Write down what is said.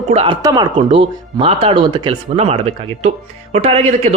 ಕೂಡ ಅರ್ಥ ಮಾಡಿಕೊಂಡು ಮಾತಾಡುವಂಥ ಕೆಲಸವನ್ನು ಮಾಡಬೇಕಾಗಿತ್ತು. ಒಟ್ಟಾರೆಯಾಗಿ ಇದಕ್ಕೆ.